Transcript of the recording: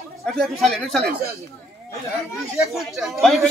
একটু সাইলেন্ট, একটু সাইলেন্ট। ভাই।